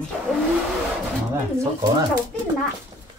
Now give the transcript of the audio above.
Nó nè, số cổ nè.